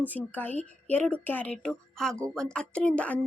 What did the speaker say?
ಮೆಣಸಿನ್ಕಾಯಿ, 2 ಕ್ಯಾರೆಟು ಹಾಗೂ ಒಂದು 10ರಿಂದ.